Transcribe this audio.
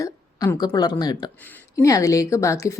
നമുക്ക് പുലർന്ന് കിട്ടും. ഇനി അതിലേക്ക് ബാക്കി